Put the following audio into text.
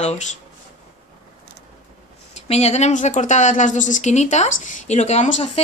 Bien, ya tenemos recortadas las dos esquinitas y lo que vamos a hacer